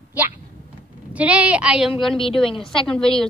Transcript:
Yeah. Today I am going to be doing a second video.